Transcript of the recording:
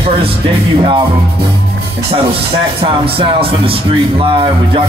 First debut album entitled Snacktime Sounds from the Street Live. Would y'all